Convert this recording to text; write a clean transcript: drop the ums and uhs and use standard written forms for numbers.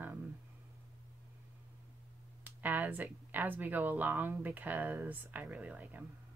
as we go along because I really like him.